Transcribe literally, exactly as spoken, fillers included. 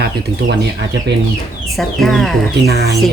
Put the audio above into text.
จนถึงทุกวันนี้อาจจะเป็น ศรัทธา ปู่ที่นาง